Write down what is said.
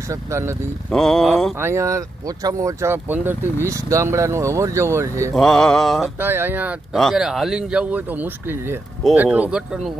શકતા નથી. અહીંયા ઓછામાં ઓછા 15 થી 20 ગામડાનો અવર જવર છે, છતાંય અહીંયા અત્યારે હાલીને જવું હોય તો મુશ્કેલ છે, એટલું ગટરનું.